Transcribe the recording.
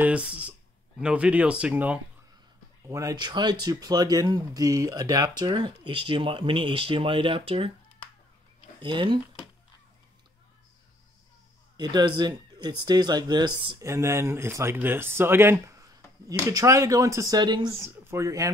Is no video signal. When I try to plug in the adapter, HDMI, mini HDMI adapter in, it doesn't, it stays like this, and then it's like this. So again, you could try to go into settings for your